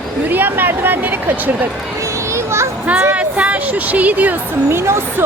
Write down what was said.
Yürüyen merdivenleri kaçırdık. Ha sen şu şeyi diyorsun, Minos'u.